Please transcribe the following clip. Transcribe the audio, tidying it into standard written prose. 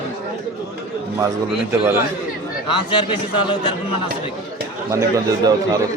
মাছগুলো নিতে পারেন। মানিকগঞ্জের বেউথা আড়ত।